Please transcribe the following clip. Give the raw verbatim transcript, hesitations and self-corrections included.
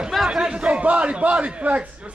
Go body, body, flex.